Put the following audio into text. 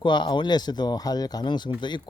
아울렛에도 할 가능성도 있고.